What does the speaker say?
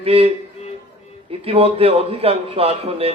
ইতিমধ্যে অধিকাংশ আসনে।